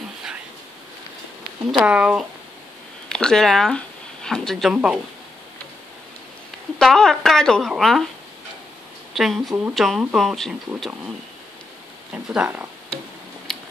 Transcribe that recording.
咁就都幾靚啊！行政總部，打開街道圖啦，政府總部、政府大樓。